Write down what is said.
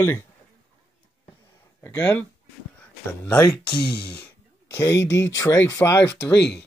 Again, the Nike KD Trey 5-3.